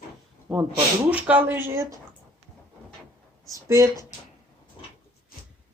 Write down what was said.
Вон подружка лежить, спить.